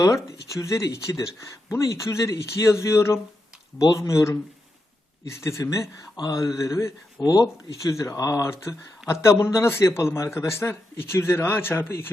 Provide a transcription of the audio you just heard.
4 2 üzeri 2'dir. Bunu 2 üzeri 2 yazıyorum. Bozmuyorum istifimi. A üzeri hop 2 üzeri A artı. Hatta bunu da nasıl yapalım arkadaşlar? 2 üzeri A çarpı 2.